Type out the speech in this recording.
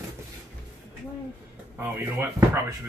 Oh, you know what? Probably should.